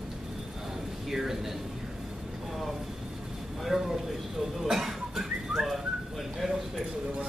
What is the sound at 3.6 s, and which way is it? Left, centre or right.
Speech, centre.